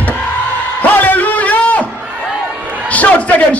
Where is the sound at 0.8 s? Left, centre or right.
Left.